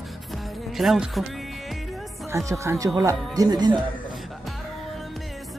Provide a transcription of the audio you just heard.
खिलाओ उसको। खान्छु खान्छु होला, दिनु दिनु।